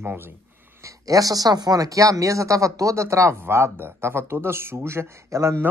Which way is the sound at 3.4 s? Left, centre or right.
Right.